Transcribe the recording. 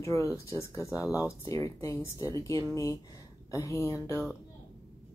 Drugs just because I lost everything instead of giving me a hand up.